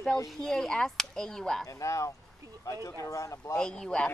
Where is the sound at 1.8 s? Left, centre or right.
Left.